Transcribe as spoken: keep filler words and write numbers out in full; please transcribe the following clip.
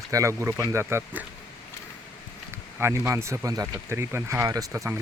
रस्त्याला गुरं पण जातात आणि माणसं पण जातात, तरी पण हा रस्ता चांगला.